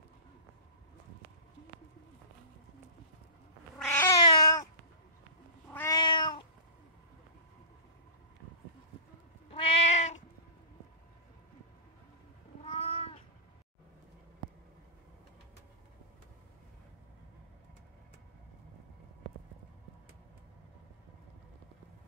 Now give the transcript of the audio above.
(no speech)